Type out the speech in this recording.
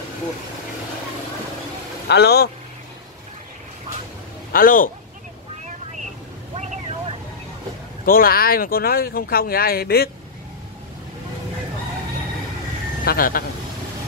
Alo. Alo. Cô là ai mà cô nói không không thì ai thì biết. Tắt rồi, tắt rồi.